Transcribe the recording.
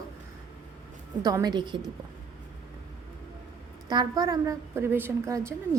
দমে রেখে দিব। তারপর আমরা পরিবেশন করার জন্য।